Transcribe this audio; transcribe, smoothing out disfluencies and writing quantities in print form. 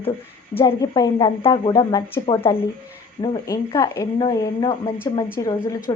జరిగిపోయిందంతా కూడా మర్చిపో తల్లి. నువ్వు ఇంకా ఎన్నో ఎన్నో మంచి మంచి రోజులు.